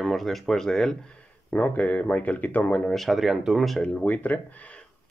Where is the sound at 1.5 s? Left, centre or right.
Left.